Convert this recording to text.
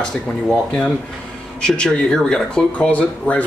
When you walk in. Should show you here, we got a cloak closet right as